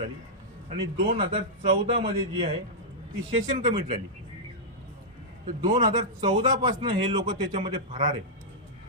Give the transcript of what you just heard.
झाली आणि 2014मध्ये जी आहे ती सेशन कमिटी झाली. तर 2014पासनं हे लोक त्याच्यामध्ये फरार आहे.